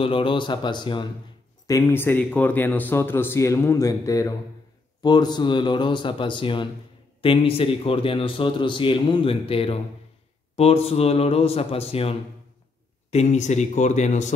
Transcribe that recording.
Dolorosa pasión, ten misericordia de nosotros y el mundo entero. Por su dolorosa pasión, ten misericordia de nosotros y el mundo entero. Por su dolorosa pasión, ten misericordia de nosotros.